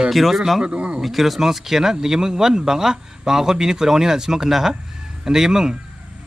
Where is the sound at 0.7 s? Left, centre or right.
Right.